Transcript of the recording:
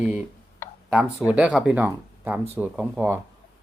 ตามสูตรเด้อครับพี่น้อง ตามสูตรของพอ